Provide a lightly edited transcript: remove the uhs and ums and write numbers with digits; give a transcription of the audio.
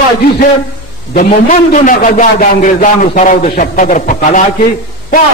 حاجي صاحب د مومندو نه غزا د انګریزانو سره او د شب قدر په قلا کې.